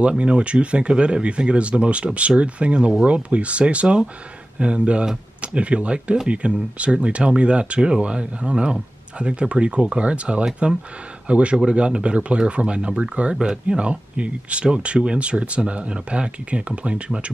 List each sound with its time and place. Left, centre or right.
0.2 s speech: right
10.4 s speech: centre
11.2 s speech: right